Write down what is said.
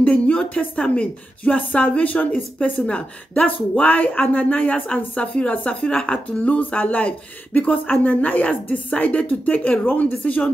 In the New Testament, your salvation is personal. That's why Ananias and Sapphira had to lose her life, because Ananias decided to take a wrong decision.